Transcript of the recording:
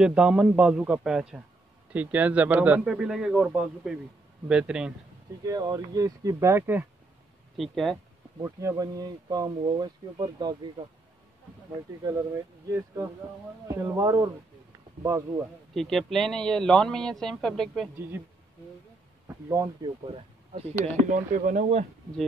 ये दामन बाजू का पैच है। ठीक है, जबरदस्त। दामन पे भी लगेगा और बाजू पे भी, बेहतरीन। ठीक है, और ये इसकी बैक है। ठीक है, बोटियाँ बनी है, काम हुआ हुआ है इसके ऊपर धागे का, मल्टी कलर में। ये इसका शलवार और बाजू है। ठीक है, प्लेन है ये, लॉन में ये सेम फैब्रिक पे? जी जी, लॉन के ऊपर है, 80-80 लॉन पे बना हुआ है। जी।